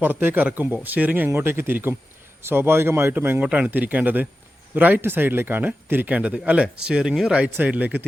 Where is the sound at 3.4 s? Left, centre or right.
Centre.